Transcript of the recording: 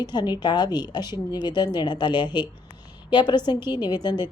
हानी टाळावी असे निवेदन देण्यात आले आहे. याप्रसंगी निवेदन देत.